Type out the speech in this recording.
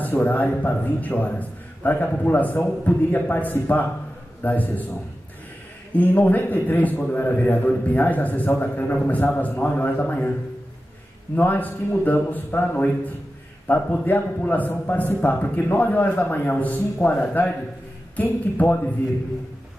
Horário para 20 horas, para que a população poderia participar da sessão. Em 93, quando eu era vereador de Pinhais, a sessão da Câmara começava às 9 horas da manhã. Nós que mudamos para a noite, para poder a população participar, porque 9 horas da manhã ou 5 horas da tarde, quem que pode vir?